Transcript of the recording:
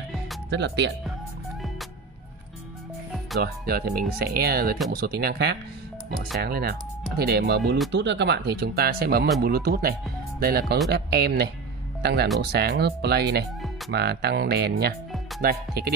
Rất là tiện. Rồi, giờ thì mình sẽ giới thiệu một số tính năng khác. Mở sáng lên nào. Thì để mở Bluetooth đó các bạn thì chúng ta sẽ bấm vào Bluetooth này. Đây là có nút FM này, tăng giảm độ sáng, nút play này và tăng đèn nha. Đây thì cái.